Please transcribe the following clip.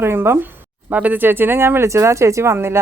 പറയുമ്പം ബബിത ചേച്ചീനെ ഞാൻ വിളിച്ചതാ, ചേച്ചി വന്നില്ല.